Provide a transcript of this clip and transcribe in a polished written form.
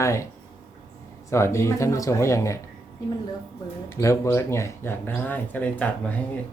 สวัสดีท่านผู้ชมว่าอย่างเนี่ย นี่มันเลิฟเบิร์ด เลิฟเบิร์ดไง อยากได้ก็เลยจัดมาให้